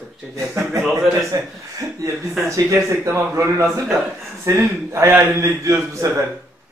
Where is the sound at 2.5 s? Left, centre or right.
Right.